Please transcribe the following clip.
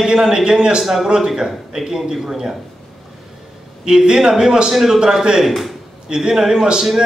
Γίνανε εγκαίνια στην Αγρότικα εκείνη τη χρονιά. Η δύναμή μας είναι το τρακτέρι. Η δύναμή μας είναι